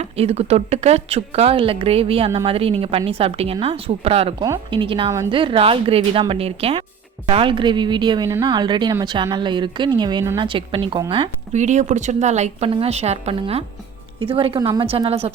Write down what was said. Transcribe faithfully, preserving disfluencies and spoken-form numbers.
இதுக்கு தொட்டுக்க சுக்கா இல்லை கிரேவி அந்த மாதிரி நீங்கள் பண்ணி சாப்பிட்டீங்கன்னா சூப்பராக இருக்கும். இன்றைக்கி நான் வந்து இறால் கிரேவி தான் பண்ணியிருக்கேன். இறால் கிரேவி வீடியோ வேணும்னா ஆல்ரெடி நம்ம சேனலில் இருக்குது, நீங்கள் வேணும்னா செக் பண்ணிக்கோங்க. வீடியோ பிடிச்சிருந்தா லைக் பண்ணுங்கள், ஷேர் பண்ணுங்கள். இது வரைக்கும் நம்ம சேனலை.